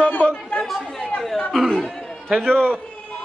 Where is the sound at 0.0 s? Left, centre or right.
Left.